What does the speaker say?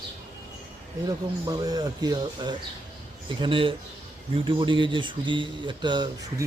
এইরকমভাবে আর কি। এখানে বিউটি বোর্ডিংয়ে যে সুদি, একটা সুদি।